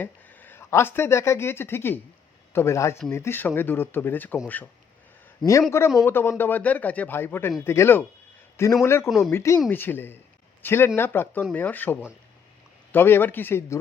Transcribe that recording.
আসতে দেখা গিয়েছে ঠিকই, তবে রাজনীতির সঙ্গে দূরত্ব বেড়েছে ক্রমশ। নিয়ম করে মমতা বন্দ্যোপাধ্যায়ের কাছে ভাইফোঁটা নিতে গেলেও তৃণমূলের কোনো মিটিং মিছিলে ছিলেন না প্রাক্তন মেয়র শোভন। তবে এবার কি সেই